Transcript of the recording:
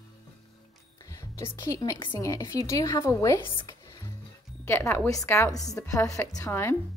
Just keep mixing it. If you do have a whisk, get that whisk out. This is the perfect time.